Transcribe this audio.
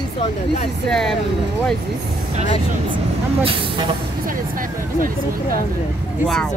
This is what is this? How much is this? This one is 500. This one is 300. This is